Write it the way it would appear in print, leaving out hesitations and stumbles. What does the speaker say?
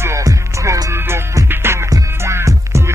Cut it up and fill it with weed.